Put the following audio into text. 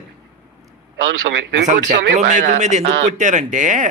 అవును స్వామి. అసలు చెక్కలు మేకుల మీద ఎందుకు కొట్టారంటే